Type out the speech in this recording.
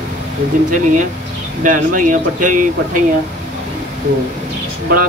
तो जिनसे लिए बहन भाई हैं, पट्टे ही पट्टे ही हैं, तो बड़ा।